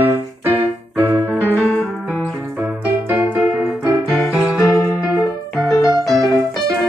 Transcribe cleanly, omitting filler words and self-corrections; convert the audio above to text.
(no speech)